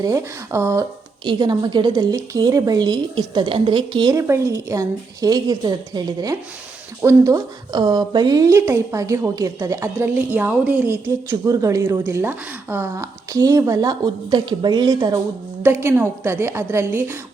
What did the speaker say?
ಈಗ ನಮ್ಮ ಗಿಡದಲ್ಲಿ ಕೇರೆ ಬಳ್ಳಿ ಇರ್ತದೆ. ಅಂದರೆ ಕೇರೆ ಬಳ್ಳಿ ಹೇಗಿರ್ತದೆ ಅಂತ ಹೇಳಿದರೆ, ಒಂದು ಬಳ್ಳಿ ಟೈಪಾಗಿ ಹೋಗಿರ್ತದೆ. ಅದರಲ್ಲಿ ಯಾವುದೇ ರೀತಿಯ ಚಿಗುರುಗಳು ಇರುವುದಿಲ್ಲ. ಕೇವಲ ಉದ್ದಕ್ಕೆ ಬಳ್ಳಿ ಥರ ಉದ್ದಕ್ಕೆ ಹೋಗ್ತದೆ. ಅದರಲ್ಲಿ.